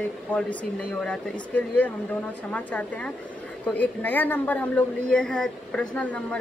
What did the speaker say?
Call receive नहीं हो रहा है, तो इसके लिए हम दोनों क्षमा चाहते हैं। तो एक नया नंबर हम लोग लिए हैं, पर्सनल नंबर।